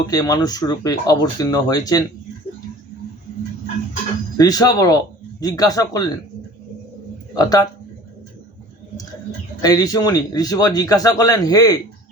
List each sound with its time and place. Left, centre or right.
0.1 s a man's voice: centre
4.4 s a man's voice: centre
7.3 s a man's voice: centre
9.6 s a man's voice: centre